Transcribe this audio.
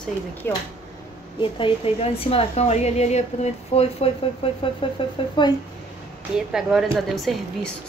Vocês aqui, ó. Eita, eita, eita, lá em cima da cama, ali, ali, ali, foi, foi, foi, foi, foi, foi, foi, foi, foi. Eita, glórias a Deus, serviço.